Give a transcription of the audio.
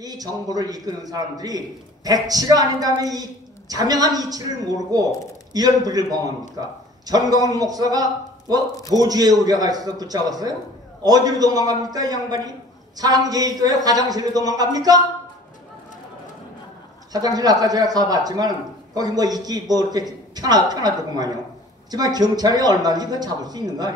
이 정부를 이끄는 사람들이 백치가 아닌 다음에 이 자명한 이치를 모르고 이런 불의를 범합니까? 전광훈 목사가 뭐 도주의 우려가 있어서 붙잡았어요? 어디로 도망갑니까? 이 양반이? 사랑제일교회 화장실로 도망갑니까? 화장실 아까 제가 가봤지만 거기 뭐 있기 뭐 이렇게 편하더구만요. 하지만 경찰이 얼마든지 그거 잡을 수 있는 거 아니에요?